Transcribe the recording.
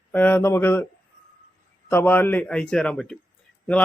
നമുക്ക് തപാലിൽ അയച്ചു തരാൻ പറ്റും. നിങ്ങൾ.